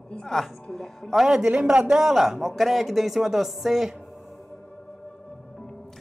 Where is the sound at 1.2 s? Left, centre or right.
Centre.